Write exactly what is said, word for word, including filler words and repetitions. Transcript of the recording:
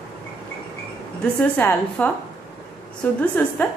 This is alpha. So this is the